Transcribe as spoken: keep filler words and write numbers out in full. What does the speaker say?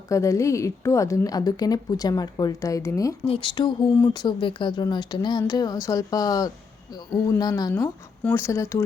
ಪಕ್ಕದಲ್ಲಿ ಇಟ್ಟು ಅದನ್ನು ಅದಕ್ಕೇ ಪೂಜೆ ಮಾಡ್ಕೊಳ್ತಾ ಇದ್ದೀನಿ. ನೆಕ್ಸ್ಟು ಹೂ ಮುಡ್ಸೋಬೇಕಾದ್ರೂ ಅಷ್ಟೇ, ಅಂದರೆ ಸ್ವಲ್ಪ ಹೂವನ್ನ ನಾನು ಮೂರು ಸಲ ತುಳಸಿ.